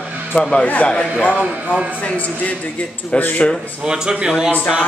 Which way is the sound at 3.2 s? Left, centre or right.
Left.